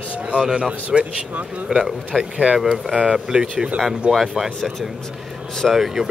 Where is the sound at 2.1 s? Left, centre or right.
Right.